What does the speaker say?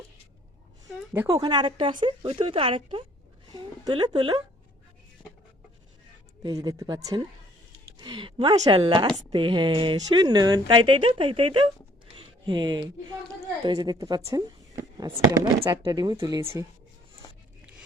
দেখো ওখানে আরেকটা আছে, ওই তো আরেকটা, তোলো তোলো। তো এই যে দেখতে পাচ্ছেন, মাশাআল্লাহ, আস্তে, হ্যাঁ শুনুন, তাই তাই দাও, তাই তাই দাও, হ্যাঁ। তো এই যে দেখতে পাচ্ছেন আজকে আমরা 4টা ডিমই তুলেছি।